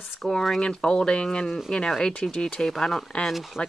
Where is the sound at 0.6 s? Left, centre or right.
Left.